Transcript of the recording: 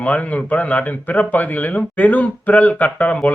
மாநிலங்கள் உட்பட நாட்டின் பிற பகுதிகளிலும் பெனும்பிரல் கட்டடம் போல.